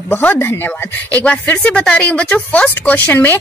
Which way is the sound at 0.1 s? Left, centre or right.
Left.